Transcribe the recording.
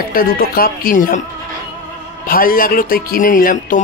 একটা দুটো কাপ কিনলাম, ভাল লাগলো তাই কিনে নিলাম। তো।